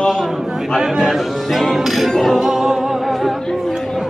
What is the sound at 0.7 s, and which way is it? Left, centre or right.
Speech, centre.